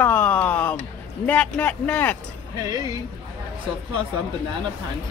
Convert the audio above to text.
Net, net, net. Hey. So of course I'm banana pancake.